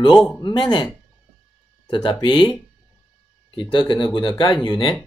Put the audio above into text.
Minit. Tetapi kita kena gunakan unit.